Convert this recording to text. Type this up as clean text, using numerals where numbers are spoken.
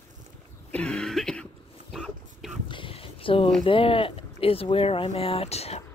So there is where I'm at.